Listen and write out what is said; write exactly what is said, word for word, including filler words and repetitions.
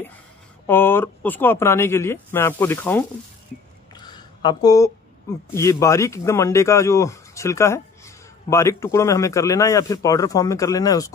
और उसको अपनाने के लिए मैं आपको दिखाऊं, आपको ये बारीक एकदम अंडे का जो छिलका है बारीक टुकड़ों में हमें कर लेना है या फिर पाउडर फॉर्म में कर लेना है उसको।